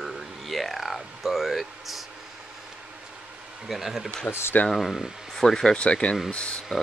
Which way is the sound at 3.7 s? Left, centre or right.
Centre.